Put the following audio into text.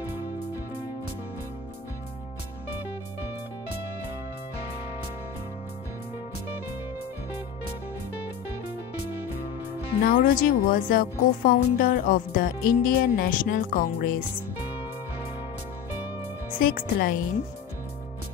Naoroji was a co-founder of the Indian National Congress. Sixth line.